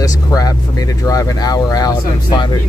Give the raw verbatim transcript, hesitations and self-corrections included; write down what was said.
This crap for me to drive an hour out and find it.